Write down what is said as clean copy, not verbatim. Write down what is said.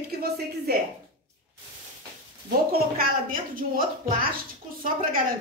Que você quiser. Vou colocá-la dentro de um outro plástico só para garantir.